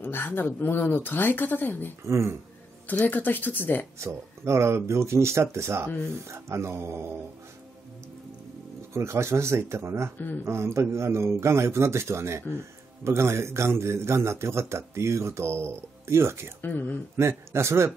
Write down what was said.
なんだろう、ものの捉え方だよね。うん。捉え方一つで。そう。だから病気にしたってさ、これ川島先生言ったかな。うん、やっぱり、がんが良くなった人はね、やっぱがんになってよかったっていうことを言うわけよ。ね。だからそれはやっ